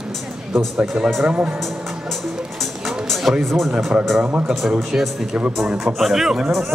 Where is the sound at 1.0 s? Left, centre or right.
Right.